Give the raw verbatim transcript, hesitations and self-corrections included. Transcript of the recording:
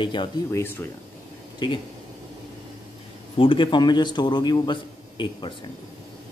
क्या होती है, वेस्ट हो जाती है, ठीक है। फूड के फॉर्म में जो स्टोर होगी वो बस एक परसेंट।